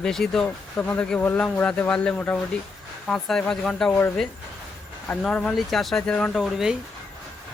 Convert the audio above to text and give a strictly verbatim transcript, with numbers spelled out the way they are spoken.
বেশি তো তোমাদেরকে বললাম, ওড়াতে পারলে মোটামুটি পাঁচ সাড়ে পাঁচ ঘন্টা উড়বে, আর নর্মালি চার সাড়ে চার ঘন্টা উড়বেই।